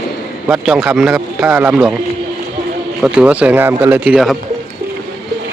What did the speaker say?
วัดจองคำนะครับพระอารามหลวง ก็ถือว่าสวยงามกันเลยทีเดียวครับ